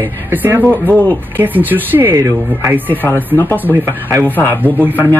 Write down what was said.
Assim, eu vou. Quer sentir o cheiro? Aí você fala assim, não posso borrifar. Aí eu vou falar, vou borrifar na minha.